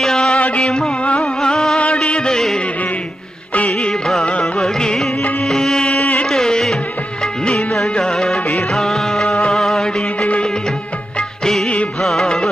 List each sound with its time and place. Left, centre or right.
0.0 s music: centre
4.2 s music: centre
5.9 s carnatic music: left
6.2 s music: centre
10.2 s music: left
11.6 s music: left
12.0 s music: centre